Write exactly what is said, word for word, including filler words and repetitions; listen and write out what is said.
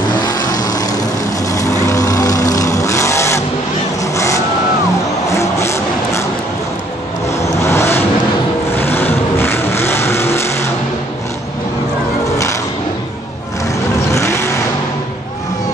(no speech)